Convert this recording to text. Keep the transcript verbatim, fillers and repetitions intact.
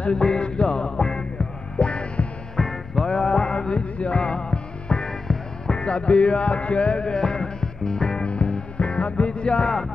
Niż kto. Twoja ambicja zabija ciebie. Ambicja.